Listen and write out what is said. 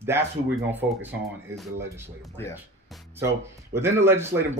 That's who we're going to focus on, is the legislative branch. Yeah. So within the legislative